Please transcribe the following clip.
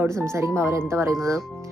സംസാരിക്കുമ്പോൾ അവരെന്താ പറയുന്നത്?